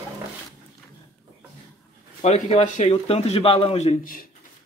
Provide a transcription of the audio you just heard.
Olha o que que eu achei, o tanto de balão, gente.